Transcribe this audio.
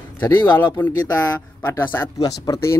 Jadi walaupun kita pada saat buah seperti